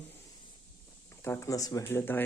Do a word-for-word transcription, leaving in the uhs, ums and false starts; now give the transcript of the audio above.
Так у нас виглядає.